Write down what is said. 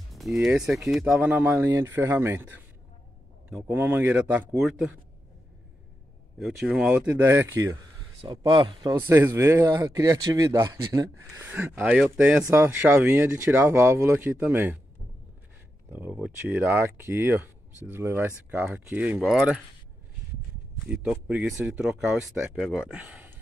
E esse aqui tava na malinha de ferramenta. Então, como a mangueira tá curta, eu tive uma outra ideia aqui, ó. Só para vocês verem a criatividade, né? Aí eu tenho essa chavinha de tirar a válvula aqui também. Então eu vou tirar aqui, ó. Preciso levar esse carro aqui embora. E tô com preguiça de trocar o step agora.